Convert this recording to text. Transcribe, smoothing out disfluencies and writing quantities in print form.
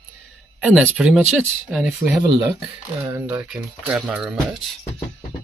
And that's pretty much it. And if we have a look, and I can grab my remote.